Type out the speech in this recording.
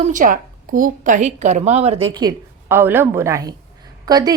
तुमच्या खूप काही कर्मावर देखील अवलंबून आहे. कधी.